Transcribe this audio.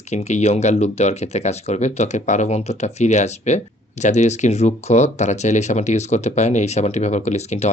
স্কিনকে younger look দেওয়ার ক্ষেত্রে কাজ করবে, ত্বকের পারবন্তটা ফিরে আসবে। যাদের স্কিন রুক্ষ তারা চাইলে এই সাবানটি ইউজ করতে পারেন। এই সাবানটি ব্যবহার করলে স্কিনটা